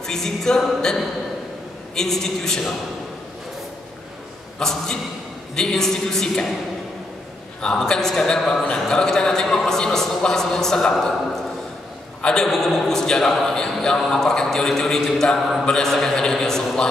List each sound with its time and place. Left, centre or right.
0.0 s speech: centre
4.6 s speech: centre
7.6 s speech: centre